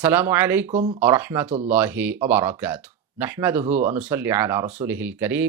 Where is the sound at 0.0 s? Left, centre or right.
Centre.